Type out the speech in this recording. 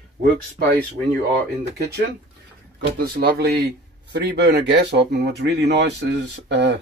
Workspace when you are in the kitchen. Got this lovely 3-burner gas hob, and what's really nice is